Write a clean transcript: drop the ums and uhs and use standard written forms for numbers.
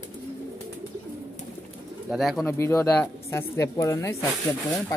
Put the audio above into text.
যারা এখনো ভিডিওটা সাবস্ক্রাইব করেন নাই, সাবস্ক্রাইব করেন।